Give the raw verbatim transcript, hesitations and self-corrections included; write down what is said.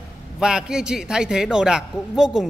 Và khi anh chị thay thế đồ đạc cũng vô cùng.